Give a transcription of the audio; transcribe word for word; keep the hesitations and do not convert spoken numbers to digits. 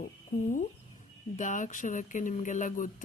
ಕು. ದಾಕ್ಷರಕ್ಕೆ ನಿಮಗೆಲ್ಲ ಗೊತ್ತು.